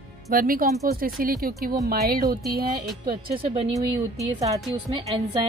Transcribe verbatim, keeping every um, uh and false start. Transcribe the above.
Vermi compost इसीलिए क्योंकि वो माइल्ड होती है, एक तो अच्छे से बनी हुई होती है, साथ ही उसमें एंजाइम।